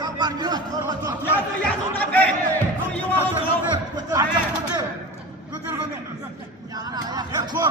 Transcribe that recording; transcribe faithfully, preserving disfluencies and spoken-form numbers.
Көтер. Көтер.